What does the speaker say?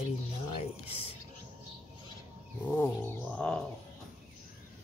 Very nice. Oh wow.